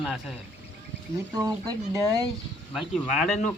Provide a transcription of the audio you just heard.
છે. એ તો હું કરી દઈશ. બાકી વાડેનું.